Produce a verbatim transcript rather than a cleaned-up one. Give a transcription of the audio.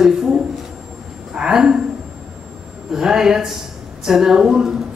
عن غاية تناول.